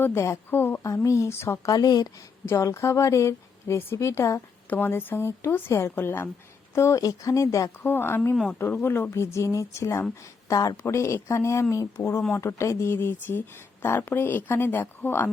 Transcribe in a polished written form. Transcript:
তো দেখো, আমি সকালের জলখাবারের রেসিপিটা তোমাদের সঙ্গে একটু শেয়ার করলাম। তো এখানে দেখো, আমি মটরগুলো ভিজিয়ে নিচ্ছিলাম। তারপরে এখানে আমি পুরো মটরটাই দিয়ে দিয়েছি। তারপরে এখানে দেখো আমি।